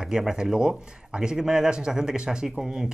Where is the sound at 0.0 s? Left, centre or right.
Centre.